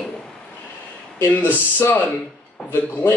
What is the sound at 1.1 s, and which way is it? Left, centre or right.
A man's voice, left.